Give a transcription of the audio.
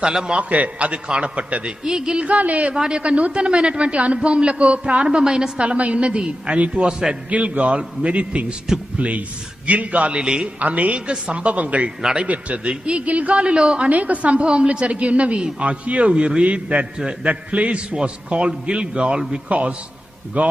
ஸ்தலமாக அது காணப்பட்டது. ఈ గిల్గాలే వారి యొక్క నూతనమైనటువంటి అనుభవములకు ప్రారంభమైన స్థలమై ఉన్నది. And it was at Gilgal many things took place. கில்காலிலே அநேக சம்பவங்கள் நடைபெற்றது. ఈ గిల్గాలులో అనేక సంభవములు జరిగి ఉన్నవి. Here we read that that place was called Gilgal because God